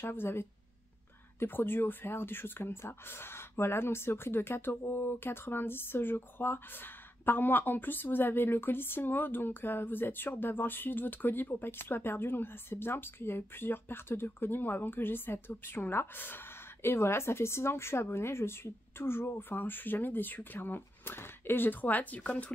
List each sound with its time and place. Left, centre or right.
0.0 s speech: left